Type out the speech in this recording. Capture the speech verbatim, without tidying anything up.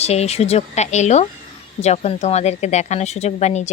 সেই সুযোগটা এলো যখন তোমাদেরকে দেখানোর সুযোগ বা নিজে।